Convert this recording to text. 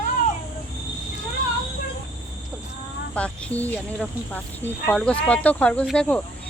পাখি, অনেক রকম পাখি, খরগোশ, কত খরগোশ দেখো।